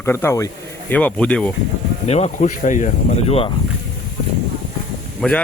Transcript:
કરતા હોય એવા ભૂદેવો અને એવા ખુશ થાય છે. અમારે જોવા મજા.